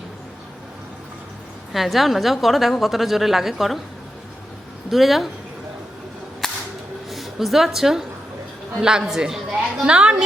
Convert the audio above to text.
হ্যাঁ যাও না, যাও করো, দেখো কতটা জোরে লাগে, করো, দূরে যাও, বুঝতে পারছো? লাগছে না।